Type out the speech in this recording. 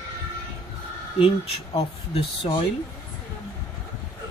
Inch of the soil.